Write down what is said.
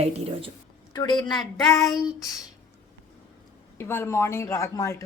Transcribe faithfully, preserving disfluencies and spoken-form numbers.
Diet ఈరోజు. Today నా diet. ఇవాళ మార్నింగ్ రాగి మాల్ట్.